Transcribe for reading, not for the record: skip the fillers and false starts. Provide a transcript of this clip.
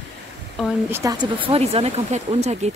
Und ich dachte, bevor die Sonne komplett untergeht,